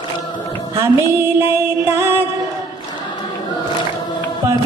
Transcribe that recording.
हामीलाई।